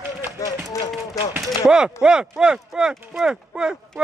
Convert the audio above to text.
Ouais.